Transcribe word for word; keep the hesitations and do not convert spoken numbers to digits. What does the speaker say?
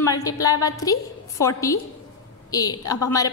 Multiply by three forty eight. अब हमारे।